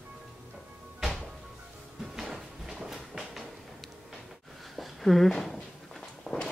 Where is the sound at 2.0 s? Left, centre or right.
Centre.